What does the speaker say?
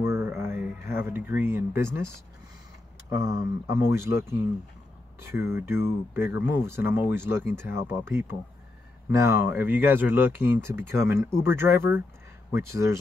I have a degree in business. I'm always looking to do bigger moves, and I'm always looking to help out people. Now, if you guys are looking to become an Uber driver, which there's